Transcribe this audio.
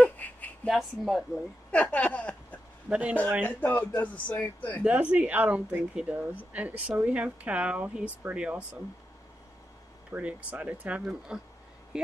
That's Muttley. But anyway. That dog does the same thing. Does he? I don't think he does. And so we have Cal. He's pretty awesome. Pretty excited to have him. He